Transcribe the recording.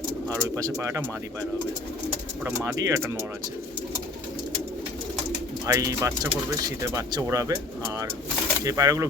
আর ওই পাশে পায়রাটা মাদি পায়রা হবে, ওটা মাদি, একটা নর আছে। ভাই বাচ্চা করবে, শীতে বাচ্চা ওড়াবে। আর এই পায়রাগুলো।